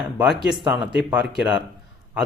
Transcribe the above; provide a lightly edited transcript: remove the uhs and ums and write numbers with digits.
பாக்கியஸ்தானத்தை பார்க்கிறார்.